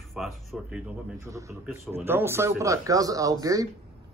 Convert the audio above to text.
Faça o sorteio novamente outra pessoa. né? Então Saiu para casa, alguém.